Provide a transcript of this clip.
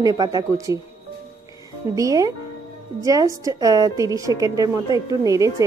পাতা কুচি দিয়ে জাস্ট 30 সেকেন্ডের মতো একটু নেড়ে।